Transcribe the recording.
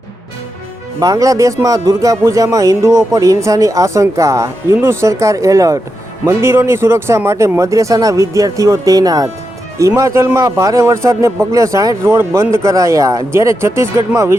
બાંગ્લાદેશમાં દુર્ગાપૂજામાં હિન્દુઓ પર હિંસાની આશંકા, યુનુસ સરકાર એલર્ટ. મંદિરોની સુરક્ષા માટે મદ્રેસાના વિદ્યાર્થીઓ તૈનાત. હિમાચલમાં ભારે વરસાદને પગલે 60 રોડ બંધ કરાયા, જ્યારે છત્તીસગઢમાં.